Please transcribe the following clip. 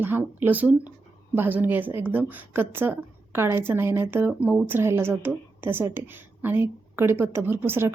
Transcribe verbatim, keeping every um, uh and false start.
हा लसूण भाजून घ्यायचा, एकदम कच्चा काढायचा नाही, नाहीतर मऊच राहिला जातो त्यासाठी. आणि कढीपत्ता भरपूर सारा.